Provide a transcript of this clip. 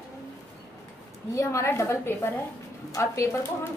ये हमारा double paper है और पेपर को हम